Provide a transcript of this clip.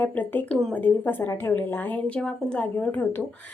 प्रत्येक रूममध्ये मी पसारा ठेवलेला आहे आणि जेव्हा आपण जागेवर ठेवतो.